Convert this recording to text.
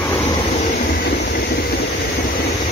(no speech)